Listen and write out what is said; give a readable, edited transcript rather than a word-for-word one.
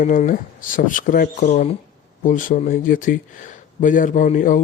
ચેનલને સબસ્ક્રાઈબ કરવાનું ભૂલશો નહીં, જેથી બજાર ભાવની.